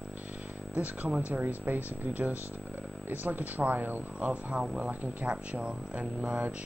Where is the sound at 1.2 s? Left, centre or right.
Right.